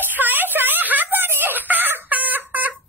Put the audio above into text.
শয়ে শয়ে হাজারে।